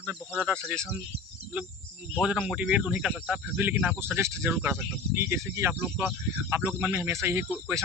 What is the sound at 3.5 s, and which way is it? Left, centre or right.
Speech, right.